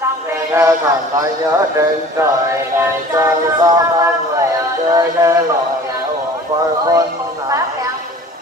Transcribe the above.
Nghe thần thánh ở trên trời này chăm sóc các người dưới đây là lẽ của khốn nạn.